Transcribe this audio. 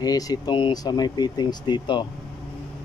Is itong sa may fittings dito.